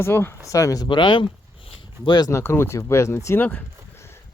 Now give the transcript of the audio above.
Самі збираємо, без накрутів, без націнок.